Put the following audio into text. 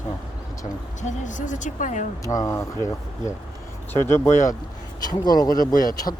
괜찮아요. 저 서서 책 봐요. 아, 그래요. 예. 저 뭐야, 참고로, 뭐야, 첫